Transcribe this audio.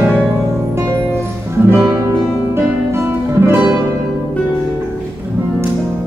(no speech)